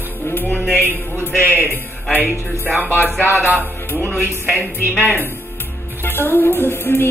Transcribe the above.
Unei puteri. Aici este ambasada unui sentiment. Over me.